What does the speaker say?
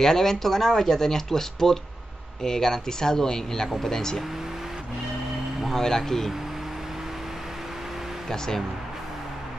El evento ganaba, ya tenías tu spot garantizado en la competencia. Vamos a ver aquí qué hacemos.